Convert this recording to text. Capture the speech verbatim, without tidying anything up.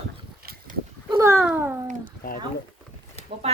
บ่ ตายไปเลย บ่ไป.